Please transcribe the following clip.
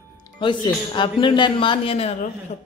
হয়েছে, আপনি নেন মা, নিয়ে নেন আরো।